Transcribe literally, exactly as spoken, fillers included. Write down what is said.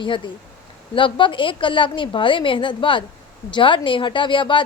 હતી. લગભગ એક કલાકની ભારે મહેનત બાદ ઝાડને હટાવ્યા બાદ.